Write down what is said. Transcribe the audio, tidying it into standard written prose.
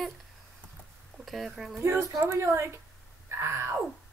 Okay, apparently He was probably like, ow!